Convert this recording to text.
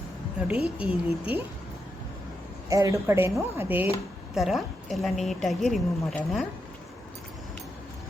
ನೋಡಿ, ಈ ರೀತಿ ಎರಡು ಕಡೆಯೂ ಅದೇ ಥರ ಎಲ್ಲ ನೀಟಾಗಿ ರಿಮೂವ್ ಮಾಡೋಣ.